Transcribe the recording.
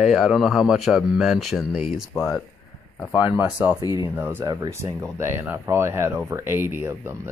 I don't know how much I've mentioned these, but I find myself eating those every single day, and I probably had over 80 of them.